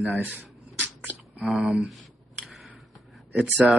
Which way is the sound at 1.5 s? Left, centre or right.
Centre.